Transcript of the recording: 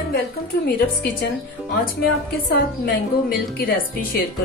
Welcome to Meerab's kitchen. आज मैं आपके साथ मैंगो मिल्क की रेसिपी शेयर।